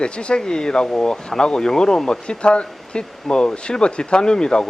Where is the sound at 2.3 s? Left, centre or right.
Left.